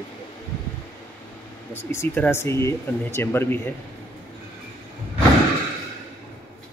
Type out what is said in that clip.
बस इसी तरह से ये अन्य चैम्बर भी है।